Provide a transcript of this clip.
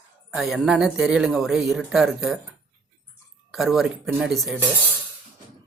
என்னன்னே தெரியலைங்க, ஒரே இருட்டாக இருக்குது. கருவறைக்கு பின்னாடி சைடு.